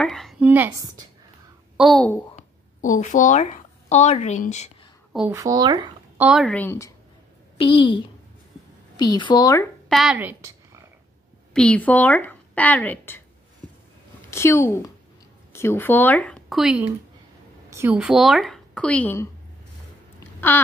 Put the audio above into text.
Nest. O, O for orange. O for orange. P, P for parrot. P for parrot. Q, Q for queen. Q for queen.